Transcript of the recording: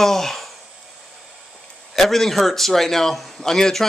Oh, everything hurts right now. I'm going to try.